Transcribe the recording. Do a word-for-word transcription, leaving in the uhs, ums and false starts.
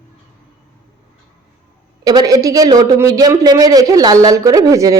এবার এটিকে low to medium ফ্লেমে রেখে লাল লাল করে ভেজে নেব।